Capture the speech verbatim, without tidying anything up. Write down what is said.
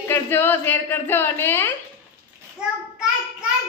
કરજો, શેર કરજો અને.